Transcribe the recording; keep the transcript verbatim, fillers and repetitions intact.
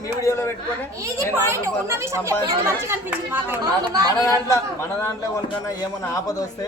మీ వీడియోలో పెట్టుకొని నేను నాలుగు రూపాయలు సంపాదించుకున్నా. మంచిగా అనిపించింది మాకు. మన దాంట్లో మన దాంట్లో కొనుక్కన్నా ఏమన్నా ఆపద వస్తే.